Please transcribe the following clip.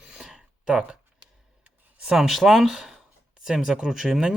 Так. Сам шланг. Цим закручуємо на